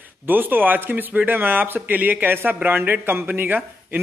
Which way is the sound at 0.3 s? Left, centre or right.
Right.